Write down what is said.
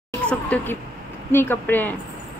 देख सकते हो कि कितने कपड़े हैं।